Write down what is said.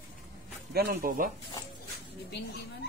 Ganun po ba? Bibindi man.